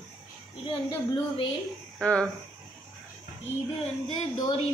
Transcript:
இது வந்து blue whale. இது வந்து டோரி.